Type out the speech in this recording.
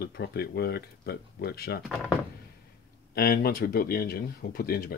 Properly at work, but work shut. And once we built the engine, we'll put the engine back.